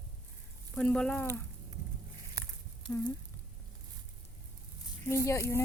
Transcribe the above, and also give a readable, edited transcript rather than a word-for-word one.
เพิ่นบ่รอ มีเยอะอยู่นะ